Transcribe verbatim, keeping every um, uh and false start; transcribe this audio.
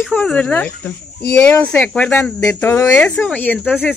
Hijos, ¿verdad? Correcto. Y ellos se acuerdan de todo eso y entonces.